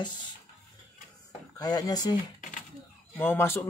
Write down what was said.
Kayaknya sih mau masuk.